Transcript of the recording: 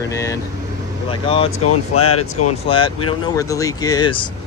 In. We're like, oh, it's going flat, it's going flat. We don't know where the leak is.